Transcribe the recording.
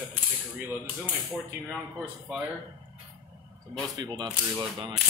Have to take a reload. This is only a 14 round course of fire, so most people don't have to reload, but I'm